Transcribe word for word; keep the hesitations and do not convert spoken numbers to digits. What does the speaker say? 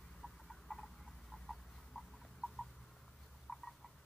(no speech)